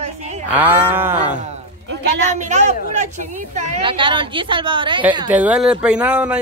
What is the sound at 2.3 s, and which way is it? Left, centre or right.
A woman's voice, right.